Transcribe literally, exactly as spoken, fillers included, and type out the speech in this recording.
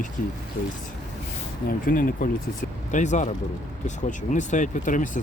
М'які, тобто навіть вони не колються. Та й зараз беру, хтось хоче. Вони стоять півтора місяця.